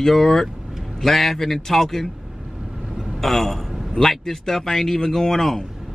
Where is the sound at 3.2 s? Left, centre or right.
Centre.